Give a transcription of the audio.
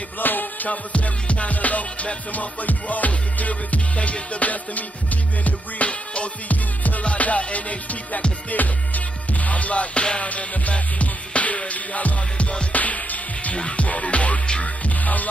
Blow, commissary kinda low, maximum for you hoes. Security can't get the best of me, keeping it real. OCU till I die, NHP pack the steel. I'm locked down in the maximum security. How long they gonna keep? 25 to life, G. I'm